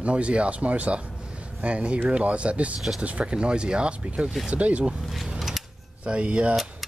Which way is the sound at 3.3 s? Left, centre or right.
Right.